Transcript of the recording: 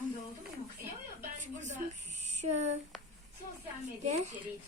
Şöyle.